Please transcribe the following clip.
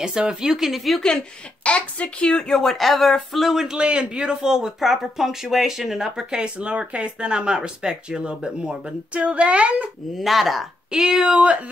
So if you can execute your whatever fluently and beautiful with proper punctuation and uppercase and lowercase, then I might respect you a little bit more. But until then, nada. Ew.